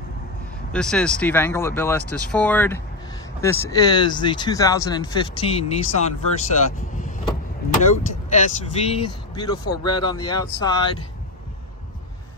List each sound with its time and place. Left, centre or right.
0.7 s speech: centre
7.0 s vehicle: left
7.9 s speech: left